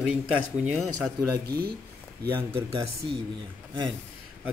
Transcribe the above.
Ringkas punya, satu lagi yang gergasi punya kan.